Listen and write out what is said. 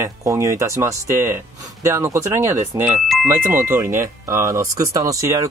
購入いたしまして、で、こちらにはですね、まあ、いつもの通りね、スクスタのシリアル